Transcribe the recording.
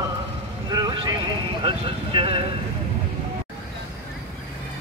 నృసింహశ్చ.